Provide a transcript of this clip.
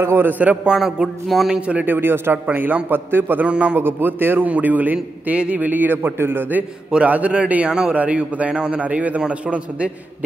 ஒரு சிறப்பான good morning சொல்லிட்டு வீடியோ ஸ்டார்ட் பண்ணிக்கலாம். 10, 11ஆம் வகுப்பு தேர்வு முடிவுகளின் தேதி வெளியிடப்பட்டுள்ளது. ஒரு அதிரடியான ஒரு அறிவிப்பு தான். ஏன்னா வந்து நிறைய விதமான ஸ்டூடெண்ட்ஸ் வந்து